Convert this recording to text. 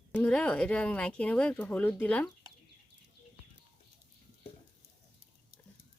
বন্ধুরা, এটা আমি মাখিয়ে নেবো। একটু হলুদ দিলাম।